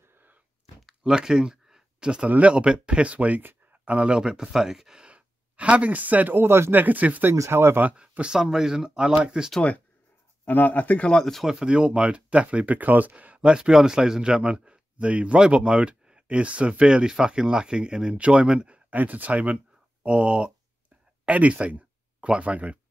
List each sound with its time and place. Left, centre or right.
0.8 s a sound: centre
2.2 s speech: right
2.5 s speech: centre
5.0 s speech: right
6.3 s speech: right
6.7 s speech: right
7.3 s speech: right
8.3 s speech: centre
10.4 s speech: left
11.1 s speech: centre
11.5 s speech: centre
18.9 s speech: right